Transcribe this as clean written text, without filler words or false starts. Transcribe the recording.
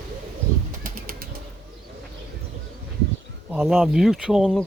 Vallahi büyük çoğunluk.